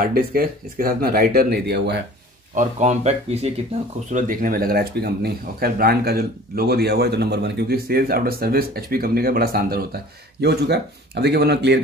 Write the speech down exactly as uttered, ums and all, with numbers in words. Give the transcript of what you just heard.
Hard disk है, इसके साथ में राइटर नहीं दिया हुआ है। और कॉम्पैक्ट पीसी कितना खूबसूरत देखने में लग रहा है एचपी कंपनी। और खैर ब्रांड का जो लोगो दिया हुआ है तो नंबर वन, क्योंकि sales after service HP company का बड़ा शानदार होता है। ये हो चुका है। अब देखिए वरना क्लियर।